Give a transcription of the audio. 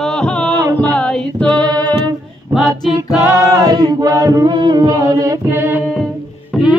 Maitũ matikaigua ruo rĩngĩ.